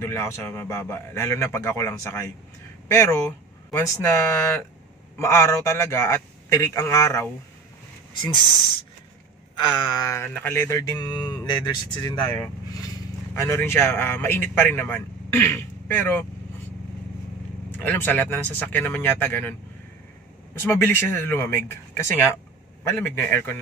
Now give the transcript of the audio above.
Doon lang ako sa mababa, lalo na pag ako lang sakay. Pero once na maaraw talaga at tirik ang araw, since naka-leather din, leather seats din tayo, ano rin siya, mainit pa rin naman. Pero alam, sa lahat na ng sasakyan naman yata ganun, mas mabilis siya sa lumamig kasi nga malamig na yung aircon.